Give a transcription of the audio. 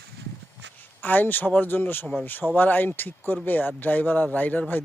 আইন সবার জন্য সমান, সবার আইন ঠিক করবে আর ড্রাইভার আর রাইডার ভাই।